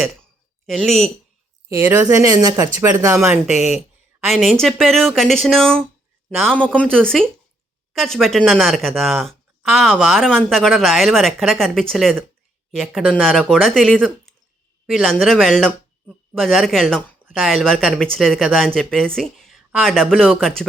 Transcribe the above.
వెళ్ళి ఏ రోజైనా ఏదైనా ఖర్చు పెడదామా అంటే ఆయన ఏం చెప్పారు కండిషను, నా ముఖం చూసి ఖర్చు పెట్టండి అన్నారు కదా. ఆ వారం అంతా కూడా రాయల వారు ఎక్కడా కనిపించలేదు, ఎక్కడున్నారో కూడా తెలీదు. వీళ్ళందరూ వెళ్ళడం, బజారుకి వెళ్ళడం, రాయల వారు కనిపించలేదు కదా అని చెప్పేసి ఆ డబ్బులు ఖర్చు.